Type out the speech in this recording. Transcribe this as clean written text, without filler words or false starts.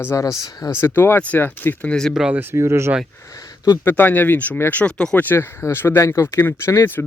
Зараз ситуація, ті, хто не зібрали свій урожай. Тут питання в іншому. Якщо хто хоче швиденько вкинути пшеницю,